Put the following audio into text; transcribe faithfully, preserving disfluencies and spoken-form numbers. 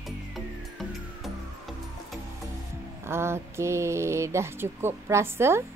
Okey, dah cukup rasa.